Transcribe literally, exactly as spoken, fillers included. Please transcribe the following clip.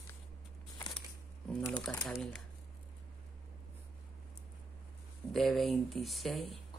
No lo capta bien. De veintiséis.